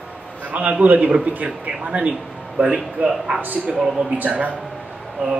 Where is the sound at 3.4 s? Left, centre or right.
Right.